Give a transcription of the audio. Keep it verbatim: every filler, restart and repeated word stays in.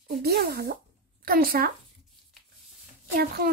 Bien voilà, comme ça. Et après, on